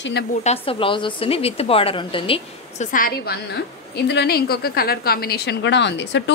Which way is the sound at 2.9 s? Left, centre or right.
Left.